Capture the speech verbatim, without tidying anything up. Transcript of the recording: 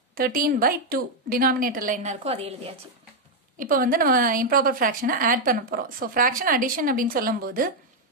Thirteen by two டினாமினேட்டரில் என்ன இருக்கோ அது எழுதியாச்சு. இப்போ வந்து நம்ம இம்ப்ராப்பர் ஃப்ராக்ஷனை ஆட் பண்ண போகிறோம். So fraction addition அப்படின்னு சொல்லும்போது.